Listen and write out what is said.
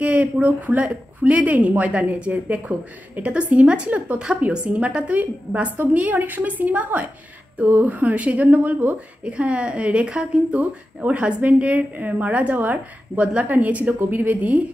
পুরো খুলে দেয়নি ময়দানে যে দেখো এটা তো সিনেমা ছিল, তথাপিও সিনেমাটা তো বাস্তব নিয়েই অনেক সময় সিনেমা হয়। তো সেই জন্য বলবো এখানে রেখা কিন্তু ওর হাজব্যান্ডের মারা যাওয়ার বদলাটা নিয়েছিল কবির বেদি।